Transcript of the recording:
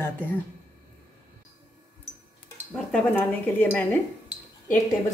आते हैं। भरता बनाने के लिए मैंने 1 टेबल।